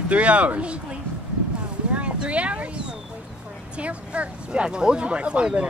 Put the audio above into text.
3 hours. 3 hours? Yeah, I told you my clock.